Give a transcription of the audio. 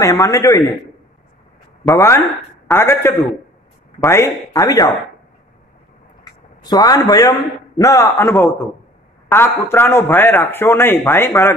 મહેમાનને જોઈને. ભવાન આગચ્છતુ, ભાઈ આવી જાઓ. શ્વાન ભયમ ન અનુભવતું, આ કૂતરાનો ભય રાખશો નહીં ભાઈ, મારા.